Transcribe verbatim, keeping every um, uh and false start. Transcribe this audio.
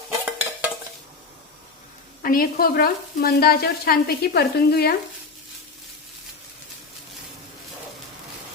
आणि हे खोबरं मंद आचेवर छानपैकी परतून घेऊया.